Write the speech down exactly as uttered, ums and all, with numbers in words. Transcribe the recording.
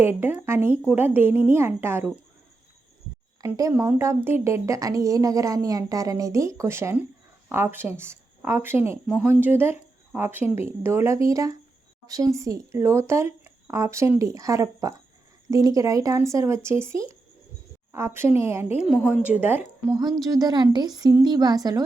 Dead అని కూడా దేనిని అంటారు? అంటే mount of the dead అని ఏ నగరాన్ని అంటారనేది question. Options: Option A Mohenjodaro, option B Dholavira, option C Lothal, option D Harappa. దీనికి రైట్ ఆన్సర్ వచ్చేసి ఆప్షన్ ఏ అండి, మొహంజుదర్. మొహంజుదర్ అంటే సింధీ భాషలో.